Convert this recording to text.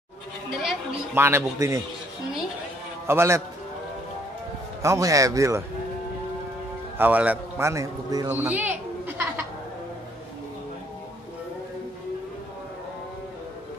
Dari FB. Mana buktinya? Ini. Apa lihat? Kamu punya FB loh. Apa lihat? Mana buktinya lo menang? Iya.